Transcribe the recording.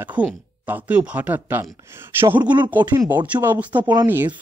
এখন তাতেও ভাটার টান। শহরগুলোর কঠিন বর্জ্য ব্যবস্থাপনা নিয়ে।